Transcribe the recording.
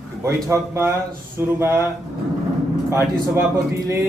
बैठकमा सुरुमा पार्टी सभापतिले।